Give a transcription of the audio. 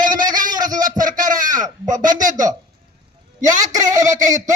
ಮ್ಯಾಗ ಇವ್ರದ್ದು ಇವತ್ತು ಸರ್ಕಾರ ಬಂದಿದ್ದು. ಯಾಕ್ರಿ ಹೇಳ್ಬೇಕಾಗಿತ್ತು?